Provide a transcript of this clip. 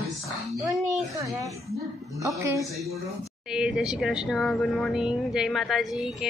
वो नहीं खाना। ઓકે. જય શ્રી કૃષ્ણ, ગુડ મોર્નિંગ, જય માતાજી. કે.